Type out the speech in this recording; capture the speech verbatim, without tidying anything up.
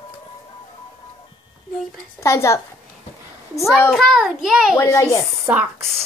No, you pass it. Time's up. So, One code, yay! What did I get? Sucks.